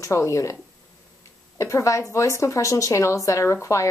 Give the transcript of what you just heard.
Control unit. It provides voice compression channels that are required.